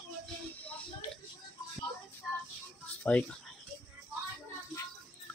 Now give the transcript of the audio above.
Spike.